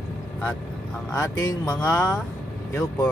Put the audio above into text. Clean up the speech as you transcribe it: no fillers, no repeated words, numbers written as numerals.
At ang ating mga helper.